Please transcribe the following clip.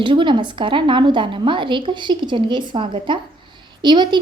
ಎಲ್ರಿಗೂ ನಮಸ್ಕಾರ. ನಾನು ದಾನಮ್ಮ, ರೇಖಾಶ್ರೀ ಕಿಚನ್ಗೆ ಸ್ವಾಗತ. ಇವತ್ತಿನ